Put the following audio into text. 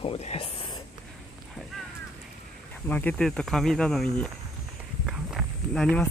ホームです。はい、負けてると神頼みになります。